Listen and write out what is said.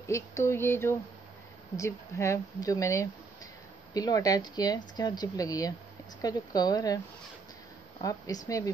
एक तो ये जो जिप है जो मैंने पिलो अटैच किया है, इसके साथ जिप लगी है। इसका जो कवर है आप इसमें भी।